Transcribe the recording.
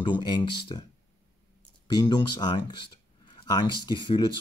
Um Ängste. Bindungsangst, Angst, Gefühle